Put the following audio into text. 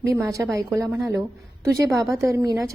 मी माझ्या बायकोला म्हणालो, तुझे बाबा तर मीनाच्या.